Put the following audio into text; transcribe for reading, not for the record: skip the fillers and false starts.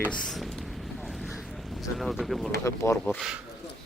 জন্য ওদেরকে বলা হয় বর্বর।